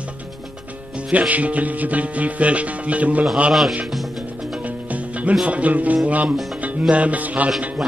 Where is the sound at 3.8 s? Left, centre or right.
Centre.